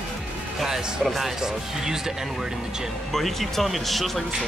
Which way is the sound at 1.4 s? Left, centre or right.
Centre.